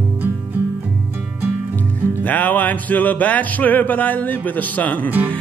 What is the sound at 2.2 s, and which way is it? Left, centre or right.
Music, left.